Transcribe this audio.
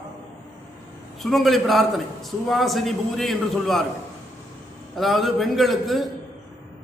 சுமங்கலி பிரார்த்தனை, சுவாசினி பூஜை என்று சொல்வார்கள். அதாவது பெண்களுக்கு